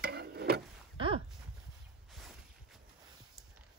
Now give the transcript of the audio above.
Ah.